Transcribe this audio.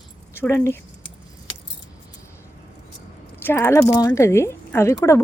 చూడండి, చాలా బాగుంటుంది. అవి కూడా.